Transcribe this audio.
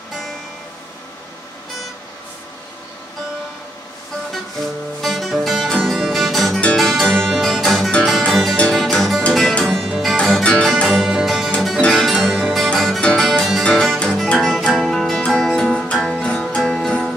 (no speech)